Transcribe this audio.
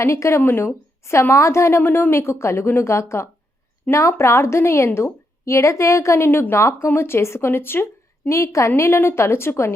కనికరమును సమాధానమును మీకు కలుగునుగాక. నా ప్రార్థన యందు ఎడతెగక నిన్ను జ్ఞాపకము చేసుకొనుచు నీ కన్నీళ్లను తలుచుకొని.